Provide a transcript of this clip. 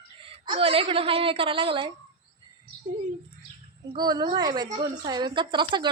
गोल्या इकडं हाय हाय करायला लागलाय. गोलू साहेब आहेत, गोलू साहेब. कचरा सगळा.